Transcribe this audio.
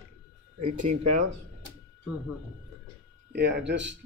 18 pounds? Mm-hmm. Yeah, just